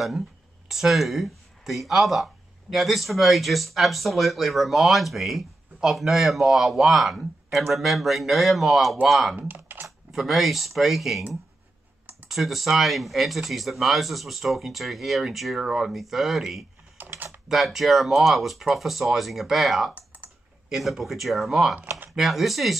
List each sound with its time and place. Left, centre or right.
0.7 s speech: centre
9.4 s typing: right
9.8 s speech: centre
12.3 s speech: centre
17.0 s typing: right
17.5 s speech: centre
19.9 s typing: right
20.7 s speech: centre